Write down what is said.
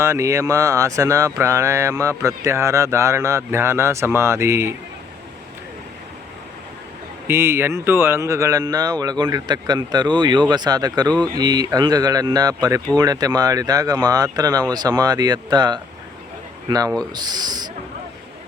ನಿಯಮ, ಆಸನ, ಪ್ರಾಣಾಯಾಮ, ಪ್ರತ್ಯಾಹಾರ, ಧಾರಣ, ಧ್ಯಾನ, ಸಮಾಧಿ. ಈ 8 ಅಂಗಗಳನ್ನು ಒಳಗೊಂಡಿರ್ತಕ್ಕಂಥರು ಯೋಗ ಸಾಧಕರು. ಈ ಅಂಗಗಳನ್ನು ಪರಿಪೂರ್ಣತೆ ಮಾಡಿದಾಗ ಮಾತ್ರ ನಾವು ಸಮಾಧಿಯತ್ತ ನಾವು.